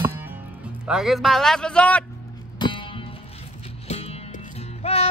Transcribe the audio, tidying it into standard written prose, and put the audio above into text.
Like it's my last resort.